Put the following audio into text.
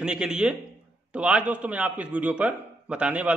के लिए। तो आज दोस्तों मैं आपको इस वीडियो पर बताने वाला।